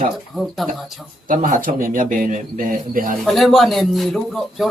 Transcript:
ဟုတ် တပ်မဟာ 6။ တပ်မဟာ 6 နယ်မြေ ဘယ်ဟာတွေ။ ပလက်ဝနယ်မြေလို့တော့ ပြော